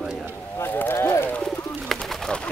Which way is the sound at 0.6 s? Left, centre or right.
Left.